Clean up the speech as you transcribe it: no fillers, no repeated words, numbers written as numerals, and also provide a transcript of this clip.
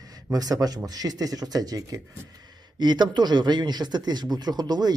Ми все бачимо, 6 тисяч оце тільки. І там теж в районі 6 тисяч був трьохходовий.